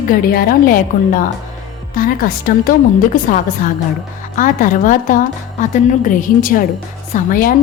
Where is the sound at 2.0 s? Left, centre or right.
Left.